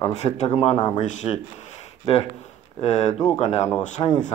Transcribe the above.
接客マナーもいいし、で、どうかね、社員さ